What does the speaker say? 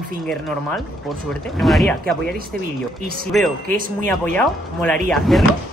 Finger normal, por suerte. Me molaría que apoyarais este vídeo y si veo que es muy apoyado, molaría hacerlo.